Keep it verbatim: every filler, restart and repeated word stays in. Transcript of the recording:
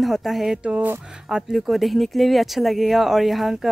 होता है, तो आप लोग को देखने के लिए भी अच्छा लगेगा। और यहाँ का।